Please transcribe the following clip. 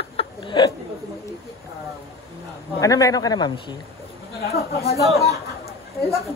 Ano meron ka na, Mamshi?